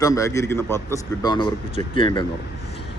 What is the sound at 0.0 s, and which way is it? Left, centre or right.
A man's voice, centre.